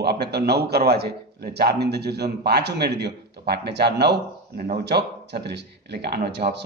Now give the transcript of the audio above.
આપણે તો 9 કરવા છે, એટલે 4ની અંદર જો તમે 5 ઉમેરી દો તો 5 ને 4 9 અને 9 ચોક 36, એટલે કે આનો જવાબ.